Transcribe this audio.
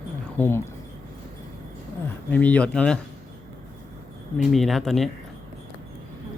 หุ้ม ไม่มีหยดแล้วนะ ไม่มีนะครับตอนนี้